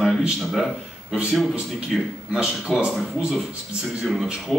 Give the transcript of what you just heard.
Лично, да, вы все выпускники наших классных вузов, специализированных школ.